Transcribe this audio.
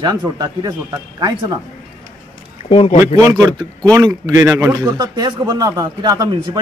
सोडटा, कितें सोडटा, कांयच ना. कोण कोण करता, कोण घेयना? कोण करता तेंच खबर ना आतां. कित्याक आतां म्युनिसिपालिटी.